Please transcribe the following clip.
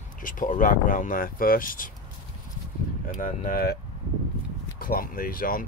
Just put a rag round there first and then clamp these on.